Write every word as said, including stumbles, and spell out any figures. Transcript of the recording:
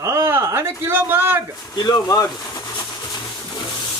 હા, અને કિલો મગ. કિલો મગ.